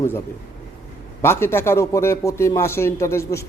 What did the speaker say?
যাবে। বাকি টাকার উপরে প্রতি মাসে ইন্টারেস্ট বসবে।